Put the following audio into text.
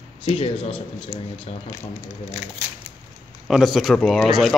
CJ is also considering it, so have fun over there. Oh, that's the triple R. I was like,